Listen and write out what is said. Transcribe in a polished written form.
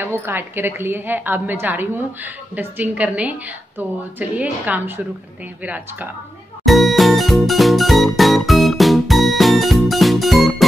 वो काट के रख लिए है। अब मैं जा रही हूँ डस्टिंग करने, तो चलिए काम शुरू करते हैं फिर आज का।